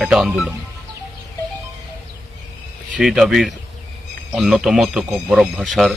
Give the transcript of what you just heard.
একটা আন্দোলন। সেই দাবির অন্যতম তো ককবরক ভাষার।